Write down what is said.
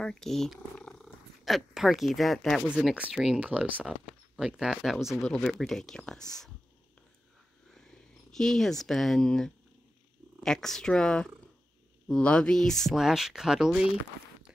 Parky. Parky, that was an extreme close-up. Like that was a little bit ridiculous. He has been extra lovey slash cuddly.